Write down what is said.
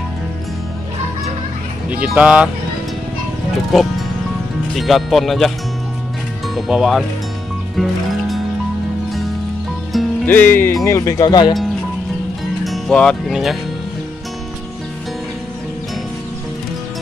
Jadi kita cukup 3 ton aja untuk bawaan. Jadi ini lebih gagah ya buat ininya.